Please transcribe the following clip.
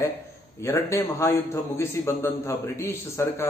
ಎರಡನೇ ಮಹಾಯುದ್ಧ ಮುಗಿಸಿ ಬಂದಂತಹ ಬ್ರಿಟಿಷ್ ಸರ್ಕಾರ.